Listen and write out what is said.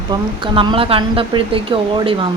അപ്പം നമ്മളെ കണ്ടപ്പോഴത്തേക്ക് ഓടി വന്നു.